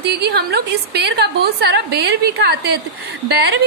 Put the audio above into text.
कि हम लोग इस पेड़ का बहुत सारा बेर भी खाते, बैर भी।